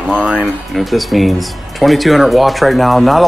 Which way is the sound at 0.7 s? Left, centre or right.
Centre.